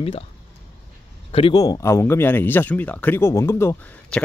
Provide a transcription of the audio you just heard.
줍니다. 그리고 원금이 아니라 이자 줍니다. 그리고 원금도 제가.